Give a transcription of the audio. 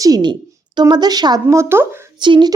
চিনি। তোমাদের স্বাদ মতো চিনিটা।